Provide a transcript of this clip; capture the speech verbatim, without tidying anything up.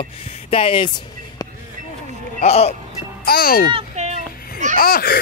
That is. Uh oh. Oh. Oh.